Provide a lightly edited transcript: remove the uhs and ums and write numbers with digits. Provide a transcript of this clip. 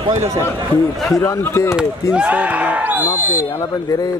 फिरन्ते 390 यहाँलाई पनि धेरै।